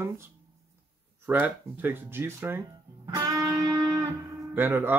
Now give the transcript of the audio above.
Fret and takes the G string. Bend it